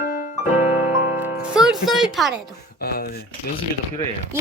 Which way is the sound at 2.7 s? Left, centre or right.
Left.